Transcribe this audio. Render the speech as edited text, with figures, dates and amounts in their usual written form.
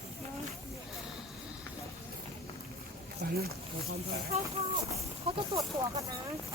เข้าเขาจะตรวจตั๋วกันนะ